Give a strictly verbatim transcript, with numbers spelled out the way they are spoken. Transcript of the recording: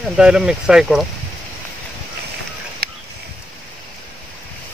എന്തായാലും മിക്സ് ആയിക്കോളും.